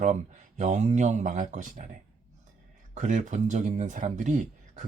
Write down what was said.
영영 망할 것이라네. 그를 본 적 있는 사람들이 그.